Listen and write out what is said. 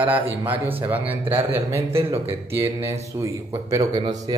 Y Mario se van a enterar realmente lo que tiene su hijo. Espero que no sea.